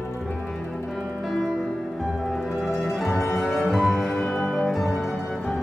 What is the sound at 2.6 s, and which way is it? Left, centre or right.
Music, centre.